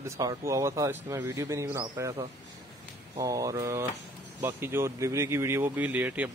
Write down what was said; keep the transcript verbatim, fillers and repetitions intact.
डिसहार्ट हुआ हुआ था, इसलिए मैं वीडियो भी नहीं बना पाया था। और बाकी जो डिलीवरी की वीडियो वो भी लेट ही।